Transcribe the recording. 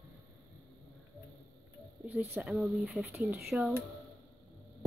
Released the MLB 15 to show.